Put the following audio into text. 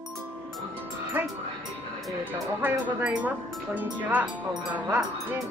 はい、おはようございます。こんにちは、こんばんは。ね。